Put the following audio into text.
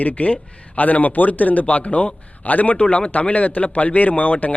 இருக்குது. அதை நம்ம பொறுத்திருந்து பார்க்கணும். அது மட்டும் இல்லாமல் தமிழகத்தில் பல்வேறு மாவட்டங்கள்.